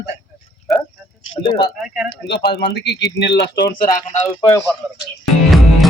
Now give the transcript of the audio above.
ఇంకో 10 మందికి కిడ్నీలో స్టోన్స్ రాకుండా ఉపయోగపడతారు.